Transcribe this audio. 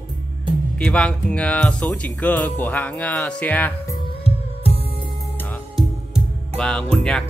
Kỳ vang số chỉnh cơ của hãng CA. Đó. Và nguồn nhạc.